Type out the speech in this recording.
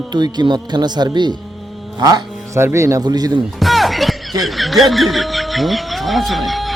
তুই কি মদখানা সারবি? হ্যাঁ। সারবি না পুলিশে তুমি? দেখ দিবি। হুম? সমস্যা নেই।